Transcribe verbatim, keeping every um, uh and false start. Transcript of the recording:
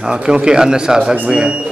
हाँ, क्योंकि अन्य साधक भी हैं।